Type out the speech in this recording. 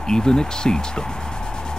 Even exceeds them.